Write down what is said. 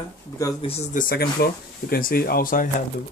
Because this is the second floor, you can see outside have the.